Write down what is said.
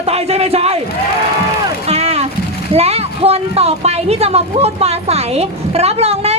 ไตยใช่ไม่ใช่ และคนต่อไปที่จะมาพูดปราศัย รับรองได้